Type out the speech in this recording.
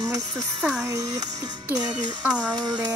We're so sorry if you get it all.